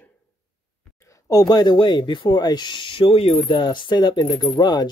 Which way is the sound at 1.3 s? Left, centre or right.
Left.